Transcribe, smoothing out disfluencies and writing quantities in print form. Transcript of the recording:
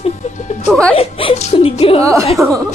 What? Hindi ko. Oh.